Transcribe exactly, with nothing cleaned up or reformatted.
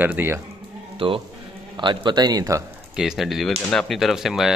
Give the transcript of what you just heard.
कर दिया। तो आज पता ही नहीं था कि इसने डिलीवर करना है। अपनी तरफ से मैं।